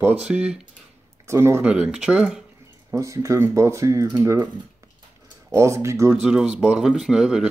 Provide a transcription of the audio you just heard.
Բացի ծնողներ ենք, չէ՞։ Այսինքն բացի ազգի գործերով զբաղվելուց նաև։